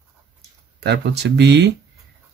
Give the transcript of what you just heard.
তারপর হচ্ছে বি।